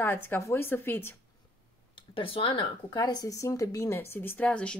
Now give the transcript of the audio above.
Ca voi să fiți persoana cu care se simte bine, se distrează și